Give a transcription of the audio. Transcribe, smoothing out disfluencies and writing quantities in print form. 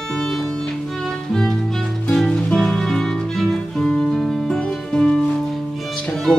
Jag ska gå.